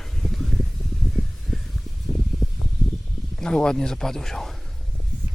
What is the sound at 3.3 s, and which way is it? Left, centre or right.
A man's voice, centre.